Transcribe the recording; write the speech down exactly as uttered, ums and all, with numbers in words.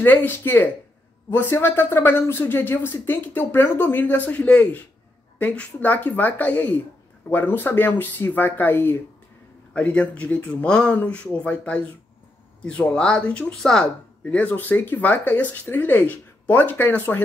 Leis que você vai estar trabalhando no seu dia a dia, você tem que ter o pleno domínio dessas leis. Tem que estudar que vai cair aí. Agora, não sabemos se vai cair ali dentro de direitos humanos ou vai estar isolado, a gente não sabe, beleza? Eu sei que vai cair essas três leis. Pode cair na sua